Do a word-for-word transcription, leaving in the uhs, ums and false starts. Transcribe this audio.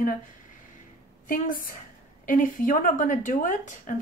You know, things, and if you're not gonna do it, and